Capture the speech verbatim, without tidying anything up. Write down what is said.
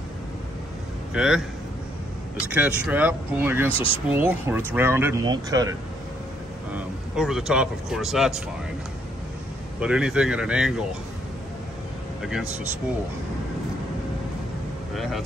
Okay, this catch strap pulling against the spool where it's rounded and won't cut it. Um, over the top, of course, that's fine. But anything at an angle against the spool, okay, that's